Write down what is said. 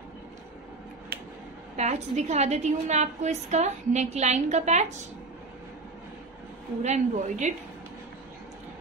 Patch दिखा देती हूँ मैं आपको इसका, नेक लाइन का पैच पूरा एम्ब्रॉयडर्ड।